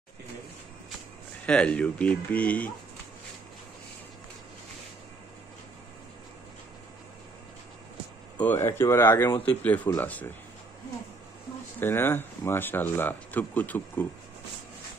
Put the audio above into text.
Hello baby. ও একেবারে আগের মতোই প্লেফুল আছে, তাই না? মাশাআল্লাহ। থুক্কু থুক্কু।